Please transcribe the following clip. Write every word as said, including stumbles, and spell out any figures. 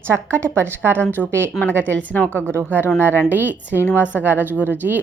చక్కటి పరిష్కారం చూపే మనకు తెలిసిన ఒక గురువు గారు ఉన్నారండి, శ్రీనివాస గారు గురుజీ.